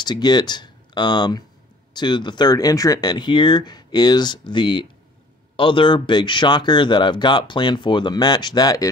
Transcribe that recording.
To get to the third entrant, and here is the other big shocker that I've got planned for the match. That is